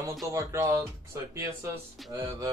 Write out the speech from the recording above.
Montova krahët kësaj pjesës edhe.